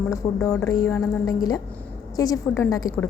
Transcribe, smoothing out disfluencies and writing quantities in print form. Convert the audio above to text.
നമ്മൾ food order ചെയ്യുകയാണെന്നുണ്ടെങ്കിൽ ചേച്ചി ഫുഡ് ഉണ്ടാക്കി കൊടുക്കും.